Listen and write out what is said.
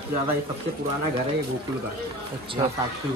ज़्यादा ये सबसे पुराना घर है ये गोकुल का। अच्छा। साक्षी।